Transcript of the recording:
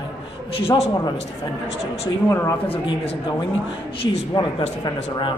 But she's also one of our best defenders, too. So even when her offensive game isn't going, she's one of the best defenders around.